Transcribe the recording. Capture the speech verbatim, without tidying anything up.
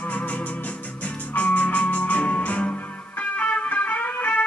(no speech)